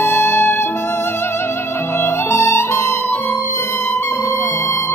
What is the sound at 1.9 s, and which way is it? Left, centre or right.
Music, left.